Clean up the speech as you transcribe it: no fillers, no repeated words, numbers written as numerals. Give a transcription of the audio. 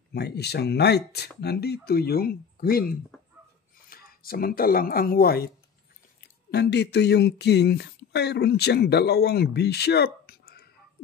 May isang knight. Nandito yung queen. Samantalang ang white, nandito yung king, mayroon siyang dalawang bishop.